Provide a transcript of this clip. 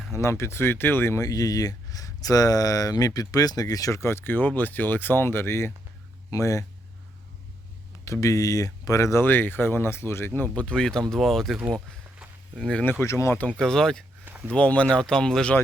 Нам підсуетили ми її. Це мій підписник із Черкаської області Олександр, і ми тобі її передали, і хай вона служить. Ну, бо твої там два отих, не хочу матом казати, два в мене там лежать.